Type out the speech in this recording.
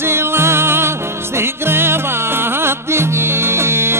Ψηλά στην κρεβάτι.